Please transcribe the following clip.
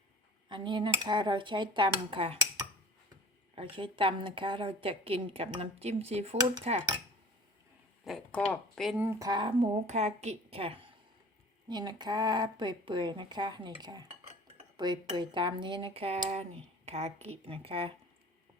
อันนี้นะคะเราใช้ตำค่ะ เราใช้ตำนะคะ เราจะกินกับน้ำจิ้มซีฟู้ดค่ะ และก็เป็นขาหมูคากิค่ะ นี่นะคะ เปื่อยๆนะคะนี่ค่ะ เปื่อยๆตามนี้นะคะนี่คากินะคะ